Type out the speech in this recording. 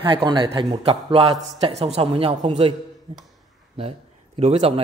Hai con này thành một cặp loa chạy song song với nhau không dây. Đấy. Thì đối với dòng này.